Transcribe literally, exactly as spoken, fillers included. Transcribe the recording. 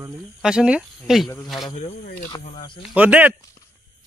ଆସନି। ଏଇ ଓ ଦେ।